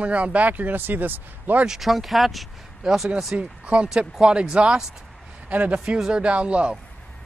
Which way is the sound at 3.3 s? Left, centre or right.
Right.